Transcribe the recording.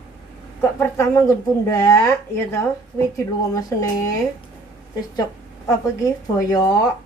Kok pertama nggon pundak ya toh, kuwi diluwemesne. Terus cok apa iki boyok.